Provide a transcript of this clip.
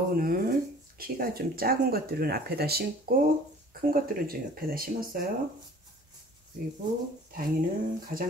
여우는 키가 좀 작은 것들은 앞에다 심고 큰 것들은 좀 옆에다 심었어요. 그리고 당이는 가장